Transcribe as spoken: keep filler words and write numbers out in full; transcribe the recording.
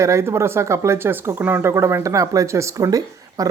రైతు భరోసాకు అప్లై చేసుకోకుండా ఉంటే కూడా వెంటనే అప్లై చేసుకోండి. మరి.